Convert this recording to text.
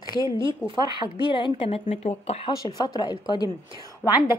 خير ليك وفرحة كبيرة انت ما متوقعهاش الفترة القادمة. وعندك.